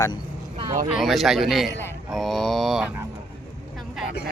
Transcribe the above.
อ๋อไม่ใช่อยู่นี่ อ๋อ ทำค่ะ